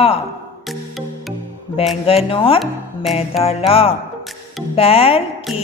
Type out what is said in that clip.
बैंगन और मैदा ला। बैल के।